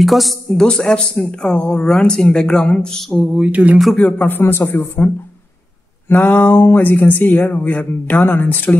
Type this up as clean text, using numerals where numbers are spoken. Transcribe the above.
Because those apps runs in background, so it will improve your performance of your phone. Now as you can see here, we have done uninstalling.